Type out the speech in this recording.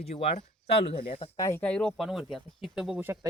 ह्याची वाढ चालू झाली. आता काही काही रोपांवरती आता हिथं बघू शकता.